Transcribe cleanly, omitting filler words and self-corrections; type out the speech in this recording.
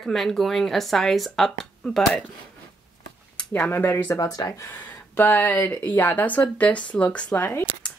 Recommend going a size up, but yeah, my battery's about to die. But yeah, that's what this looks like.